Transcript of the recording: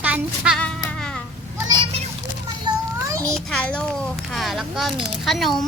กันค่ะ มีทาโร่ค่ะ แล้วก็มีขนม